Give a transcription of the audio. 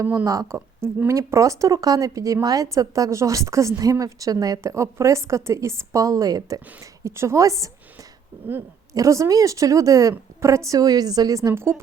Монако. Мені просто рука не підіймається так жорстко з ними вчинити, оприскати і спалити. І чогось я розумію, що люди працюють з залізним куполом.